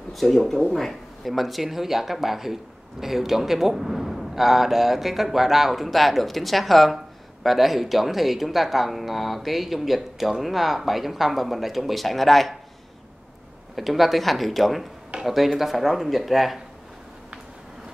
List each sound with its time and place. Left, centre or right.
0.1 s speech: centre
13.7 s speech: centre